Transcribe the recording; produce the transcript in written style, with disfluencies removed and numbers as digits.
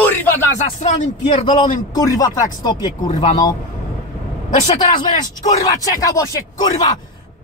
Kurwa, na zasranym pierdolonym kurwa truckstopie, kurwa no. Jeszcze teraz będziesz kurwa czekał, bo się kurwa.